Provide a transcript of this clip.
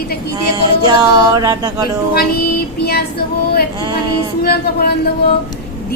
এটা কি দিয়ে করবো? যাও রান্না করো। একটুখানি পেঁয়াজ দেবো, একটুখানি শুকনো লঙ্কা ফোড়ন দেবো।